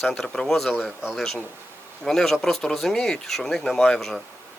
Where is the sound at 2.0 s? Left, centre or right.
Centre.